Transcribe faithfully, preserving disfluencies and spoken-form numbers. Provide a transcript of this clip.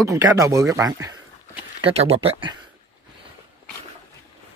Con cá đầu bự các bạn, cá trậu bập ấy.